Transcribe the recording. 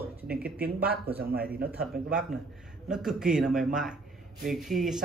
Cho nên cái tiếng bass của dòng này thì nó thật với các bác này, nó cực kỳ là mềm mại. Vì khi